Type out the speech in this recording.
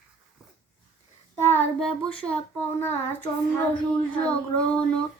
তার ব্যবস্থাপনা চন্দ্র, সূর্য, গ্রহ।